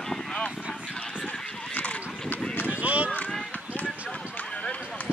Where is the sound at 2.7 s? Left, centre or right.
Right.